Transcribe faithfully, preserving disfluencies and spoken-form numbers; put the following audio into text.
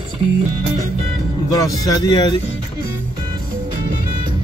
مدرسة السعدية هذه.